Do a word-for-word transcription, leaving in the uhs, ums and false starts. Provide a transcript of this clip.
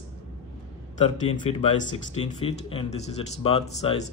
thirteen feet by sixteen feet, and this is its bath size.